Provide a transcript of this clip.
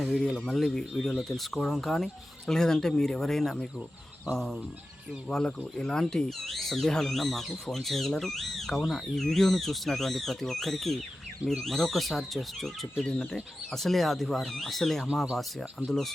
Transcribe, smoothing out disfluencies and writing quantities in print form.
వీడియోలో మళ్ళీ వీడియోలో తెలుసుకోవడం కానీ, లేదంటే మీరు ఎవరైనా మీకు వాళ్ళకు ఎలాంటి సందేహాలు ఉన్నా మాకు ఫోన్ చేయగలరు. కావున ఈ వీడియోను చూస్తున్నటువంటి ప్రతి ఒక్కరికి మీరు మరొకసారి చేస్తూ చెప్పేది ఏంటంటే, అసలే ఆదివారం, అసలే అమావాస్య, అందులో.